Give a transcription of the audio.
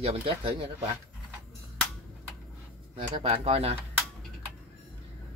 Giờ mình test thử nha các bạn. Nè các bạn coi nè.